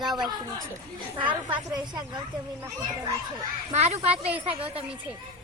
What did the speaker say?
ગાવતીનું છે. મારું પાત્ર ઈશા ગૌતમીના પુત્રનું છે. મારું પાત્ર ઈશા ગૌતમી છે.